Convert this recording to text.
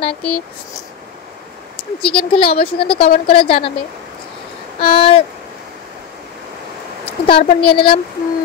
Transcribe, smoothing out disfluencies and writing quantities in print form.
নাকি চিকেন খেলে অবশ্যই কিন্তু কমেন্ট করে জানাবে। আর তারপর নিয়ে নিলাম।